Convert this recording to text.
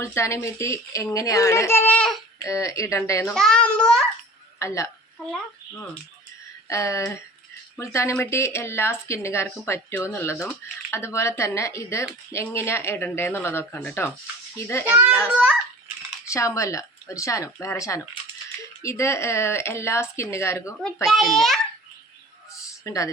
മുൾത്താനി മിട്ടി എങ്ങനെയാണ് ഇടണ്ടേന്നും അല്ല, മുൾത്താനി മിട്ടി എല്ലാ സ്കിന്നുകാർക്കും പറ്റുമോ എന്നുള്ളതും അതുപോലെ തന്നെ ഇത് എങ്ങനെയാണ് ഇടണ്ടേന്നുള്ളതൊക്കെ ഉണ്ട് കേട്ടോ. ഇത് എല്ലാ ഷാമ്പു അല്ല, ഒരു ശാനം വേറെ ശാനം. ഇത് എല്ലാ സ്കിന്നുകാർക്കും പറ്റില്ല. മിണ്ടാതിരി.